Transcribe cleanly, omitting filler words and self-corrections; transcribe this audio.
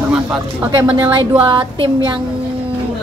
Bermanfaat. Oke, menilai dua tim yang